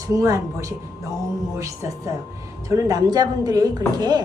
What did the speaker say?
중후한 멋이 너무 멋있었어요. 저는 남자분들이 그렇게.